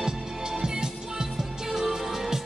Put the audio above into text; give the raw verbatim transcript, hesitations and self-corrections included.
This one's for you.